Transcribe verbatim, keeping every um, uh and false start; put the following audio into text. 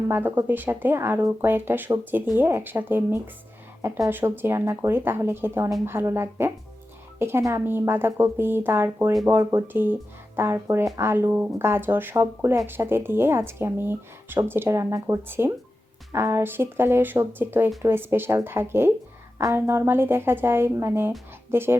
বাঁধাকপির সাথে আরও কয়েকটা সবজি দিয়ে একসাথে মিক্স একটা সবজি রান্না করি, তাহলে খেতে অনেক ভালো লাগবে। এখানে আমি বাঁধাকপি, তারপরে বরবটি, তারপরে আলু, গাজর সবগুলো একসাথে দিয়ে আজকে আমি সবজিটা রান্না করছি। আর শীতকালের সবজি তো একটু স্পেশাল থাকেই। আর নর্মালি দেখা যায় মানে দেশের।